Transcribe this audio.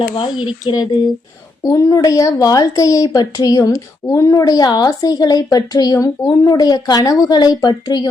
இருக்கிறது. உன்னுடைய வாழ்க்கையை பற்றியும் உன்னுடைய ஆசைகளை பற்றியும் உன்னுடைய கனவுகளை பற்றியும்.